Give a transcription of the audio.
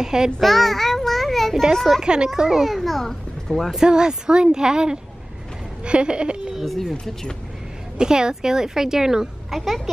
Headband. I want it. It does look kind of cool. It's the last. It's the last one, Dad. It doesn't even fit you. Okay, let's go look for a journal. I could.